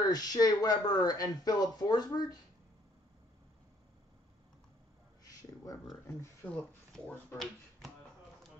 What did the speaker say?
Shea Weber and Filip Forsberg. Shea Weber and Filip Forsberg.